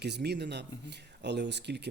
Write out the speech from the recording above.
Змінена, але оскільки